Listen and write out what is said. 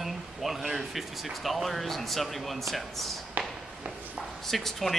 $156.71. 620.